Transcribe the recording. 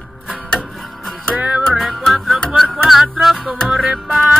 Un Chevrolet 4x4 como reparo.